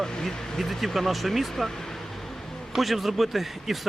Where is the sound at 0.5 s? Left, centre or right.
Centre.